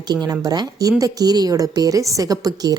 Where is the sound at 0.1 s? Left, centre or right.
Right.